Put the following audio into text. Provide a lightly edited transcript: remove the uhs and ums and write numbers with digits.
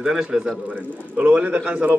دیدنش لذت ببرین. لالا ولی دقیقاً سلام.